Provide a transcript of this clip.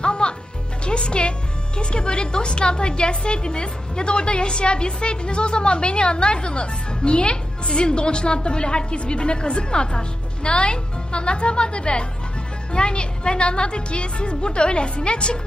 Ama keşke böyle Deutschland'a gelseydiniz ya da orada yaşayabilseydiniz, o zaman beni anlardınız. Niye? Sizin Deutschland'da böyle herkes birbirine kazık mı atar? Nein, anlatamadı ben. Yani ben anladı ki siz burada öylesine çıkmadınız.